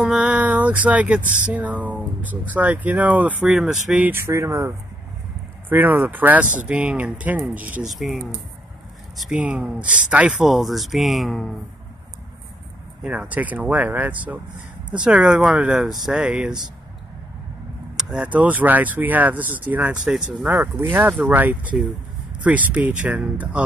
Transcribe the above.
Man, looks like it's, you know, looks like, you know, the freedom of speech, freedom of the press is being impinged, is being stifled, is being, you know, taken away, right? So that's what I really wanted to say is that those rights we have, this is the United States of America, we have the right to free speech and